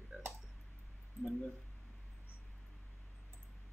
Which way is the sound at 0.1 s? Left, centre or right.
Centre.